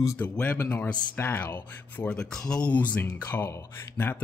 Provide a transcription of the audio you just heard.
the webinar style for the closing call, not